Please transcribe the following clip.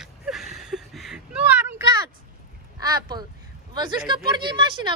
Nu aruncați apă. Văzuți că porni mașina.